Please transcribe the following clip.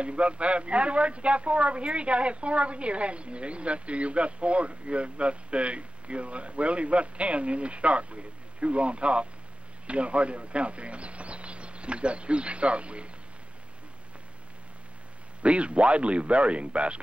You've got to have. In other words, you got four over here, you got to have four over here, haven't you? Yeah, you've got four, you've got 10 in you start with, two on top. You don't hardly ever count them. You've got two to start with. These widely varying baskets.